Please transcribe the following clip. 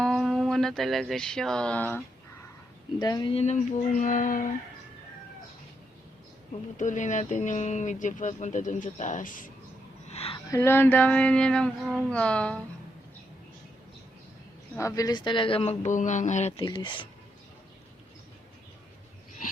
Mamunga na talaga siya. Ang dami niya ng bunga. Puputulin natin yung medyo papunta dun sa taas. Hala, ang dami niya ng bunga. Mabilis talaga magbunga ang aratilis.